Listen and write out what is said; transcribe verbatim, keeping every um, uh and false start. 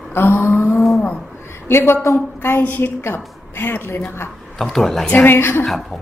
อ๋อ เรียกว่าต้องใกล้ชิดกับแพทย์เลยนะคะ ต้องตรวจหลายอย่าง ใช่ไหมคะ ครับผม